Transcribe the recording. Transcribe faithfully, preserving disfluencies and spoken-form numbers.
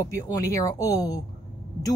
You only hear, oh, do.